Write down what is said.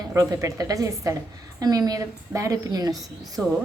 రూపాయి పెడతాడా చేస్తాడా అని మీ మీద బ్యాడ్ ఒపీనియన్ వస్తుంది. సో.